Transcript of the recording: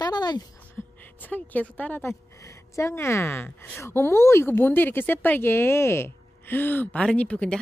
따라다니는 쩡이 계속 따라다녀. 쩡아. 어머, 이거 뭔데 이렇게 새빨개. 마른 잎이 근데.